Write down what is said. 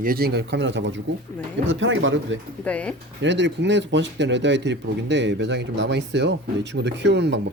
예진이가 카메라 잡아주고 네. 옆에서 편하게 말해도 돼. 네. 얘네들이 국내에서 번식된 red eye tree frog인데 매장이 좀 남아있어요. 근데 이 친구들 키우는 방법.